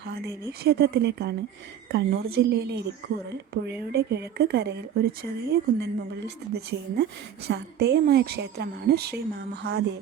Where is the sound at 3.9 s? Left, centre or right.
Right.